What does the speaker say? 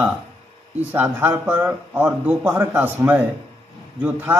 इस आधार पर और दोपहर का समय जो था।